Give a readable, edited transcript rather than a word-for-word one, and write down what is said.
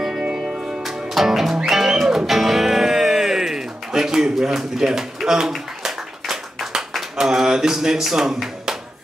Yay! Thank you. We're House of the Deaf. This next song.